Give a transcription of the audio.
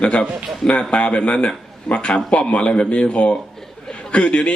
นะครับ หน้าตาแบบนั้นเนี่ย มะขามป้อมอะไรแบบนี้พอ คือเดี๋ยวนี้